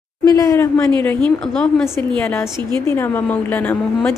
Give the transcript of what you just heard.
Bismillahirrahmanirrahim. Allahumma salli ala sayyidina wa maulana Muhammad.